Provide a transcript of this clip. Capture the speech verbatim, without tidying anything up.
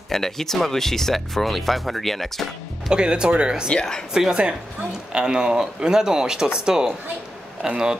And a hitsumabushi set for only five hundred yen extra. Okay, let's order. Yeah. すいません。あのうな丼を一つと、あの。